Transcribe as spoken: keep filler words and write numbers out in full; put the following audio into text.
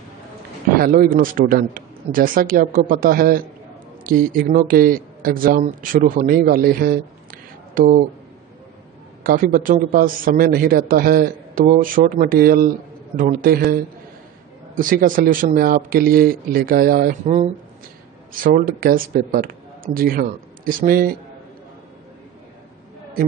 Hello IGNOU student, जैसा कि आपको पता है कि इग्नू के एग्ज़ाम शुरू होने ही वाले हैं, तो काफ़ी बच्चों के पास समय नहीं रहता है, तो वो शॉर्ट मटेरियल ढूंढते हैं। उसी का सलूशन मैं आपके लिए लेकर आया हूँ, sold gas paper. जी हाँ, इसमें।